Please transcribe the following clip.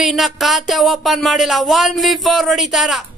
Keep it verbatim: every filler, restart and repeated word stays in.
ಇನ್ನ ಖಾತೆ ಓಪನ್ ಮಾಡಿಲ್ಲ. One V four ಹೊಡಿತಾರ.